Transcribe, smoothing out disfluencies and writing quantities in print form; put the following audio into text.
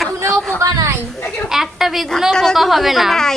বেগুনেও পোকা নাই, একটা বেগুনেও পোকা হবে না।